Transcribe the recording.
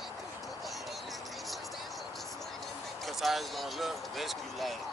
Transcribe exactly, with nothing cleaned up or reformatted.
Cause how it's gonna look, basically like.